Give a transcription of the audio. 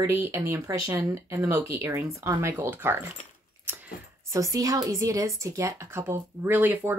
And the Impression and the Moki earrings on my gold card. So see how easy it is to get a couple really affordable.